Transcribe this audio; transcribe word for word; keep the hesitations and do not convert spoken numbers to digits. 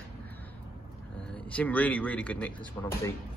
Uh, it's in really, really good nick, this one, obviously.